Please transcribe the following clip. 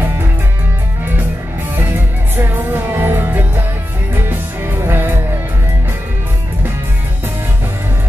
Down along with the life you wish you had.